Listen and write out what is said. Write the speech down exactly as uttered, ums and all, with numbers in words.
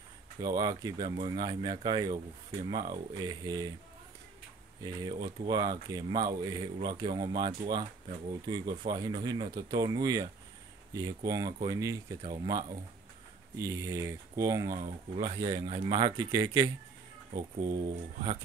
Kau aki pea mo ngahi mea kai o ku whia mau e he e he otua ke mau e he ula ke ongo mātua pea ko tui koe whahinohino to tōnu ia i he kuonga koe ni ke tau mau i he kuonga o ku lahia e ngahi mahaki keke o ku haki.